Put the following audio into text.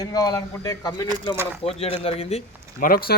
ఏం కావాలనుకుంటే కమ్యూనిటీలో మనం పోస్ట్ చేయడం జరిగింది. మరొకసారి.